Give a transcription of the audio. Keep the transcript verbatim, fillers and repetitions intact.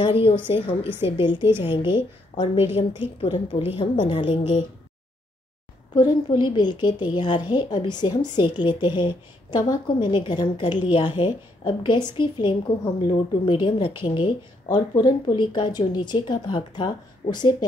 किनारियों से हम इसे बेलते जाएंगे और मीडियम थिक पूरन पोली हम बना लेंगे। पूरन पोली बेल के तैयार है। अब इसे हम सेक लेते हैं। तवा को मैंने गरम कर लिया है। अब गैस की फ्लेम को हम लो टू मीडियम रखेंगे और पूरन पोली का जो नीचे का भाग था उसे।